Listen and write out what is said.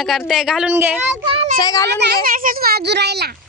करते, घालून घे साय, घालून घे. असंच बाजू राहिला.